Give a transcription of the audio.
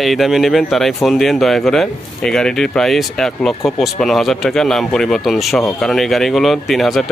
এই দামে নেবেন তারাই ফোন দিন দয়া করে। এই গাড়িটির প্রাইস 1,55,000 টাকা, নাম পরিবর্তন সহ। কারণ এই গাড়িগুলো 3,000।